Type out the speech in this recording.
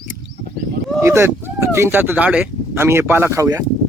इथं चिंचाचं झाड आहे, आम्ही हे पाला खाऊया.